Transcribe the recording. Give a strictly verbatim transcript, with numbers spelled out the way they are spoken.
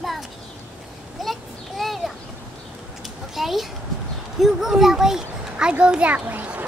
Mom, let's split it up. Okay? You go that way, I go that way.